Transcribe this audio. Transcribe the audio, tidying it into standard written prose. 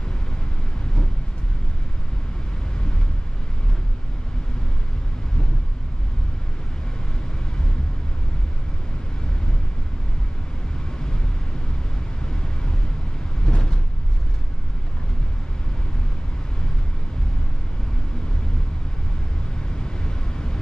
(no speech)